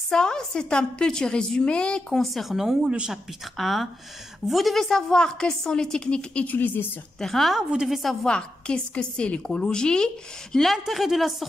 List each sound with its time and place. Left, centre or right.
0.1 s a woman's voice: centre
2.2 s a woman's voice: centre
2.9 s a woman's voice: centre
3.5 s a woman's voice: centre; by 6.9 s left
7.2 s a woman's voice: centre
7.5 s a woman's voice: centre
8.0 s a woman's voice: centre
8.3 s a woman's voice: centre
10.7 s a woman's voice: centre